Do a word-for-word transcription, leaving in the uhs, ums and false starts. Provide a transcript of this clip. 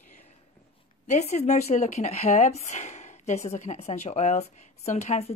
This is mostly looking at herbs. This is looking at essential oils. Sometimes the